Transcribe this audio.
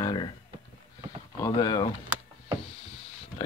Matter. Although, I